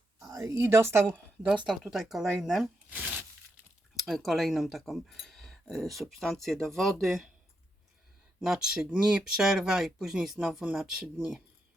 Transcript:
I dostał tutaj kolejną taką substancję do wody na 3 dni, przerwa i później znowu na 3 dni.